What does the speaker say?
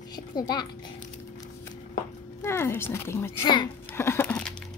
Check the back. Ah, there's nothing much there.